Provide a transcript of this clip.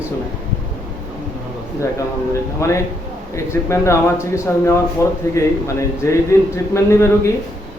কিছু নাই। যাক আলহামদুলিল্লাহ। মানে এই ট্রিটমেন্টটা আমার চিকিৎসা নেওয়ার পর থেকেই, মানে যেই দিন ট্রিটমেন্ট নেবে রোগী।